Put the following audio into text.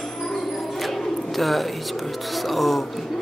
The experts of.